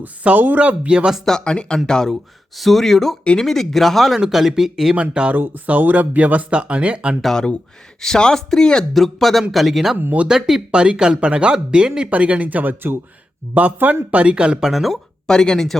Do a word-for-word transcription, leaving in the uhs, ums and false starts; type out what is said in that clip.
సౌర వ్యవస్థ అని అంటారు. సూర్యుడు ఎనిమిది గ్రహాలను కలిపి ఏమంటారు? సౌర వ్యవస్థ అనే అంటారు. శాస్త్రీయ దృక్పథం కలిగిన మొదటి పరికల్పనగా దేన్ని పరిగణించవచ్చు? బఫన్ పరికల్పనను పరిగణించవచ్చు.